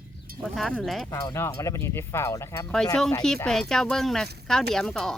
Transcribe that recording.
บ่ทันแหละ เฝ้าน้องมาแล้วบัดนี้ได้เฝ้านะคะ คอยส่งคลิปไปให้เจ้าเบิ้งนะข้าวเดียวมันก็ออก